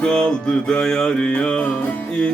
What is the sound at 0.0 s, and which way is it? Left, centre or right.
Music, centre.